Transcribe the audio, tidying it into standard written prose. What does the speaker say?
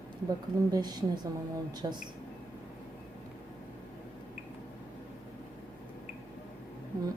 Bakalım 5 ne zaman olacağız?